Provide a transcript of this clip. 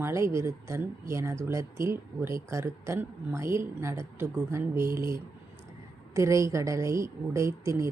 மலைவிருத்தன் எனதுளத்தில் உறை கருத்தன் மயில் நடத்துகுகன் வேலே. திரைகடலை உடைத்து.